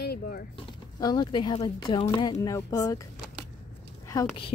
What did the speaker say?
Candy bar. Oh look, they have a donut notebook. How cute.